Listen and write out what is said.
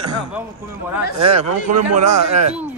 Não, vamos comemorar. É, vamos comemorar, é.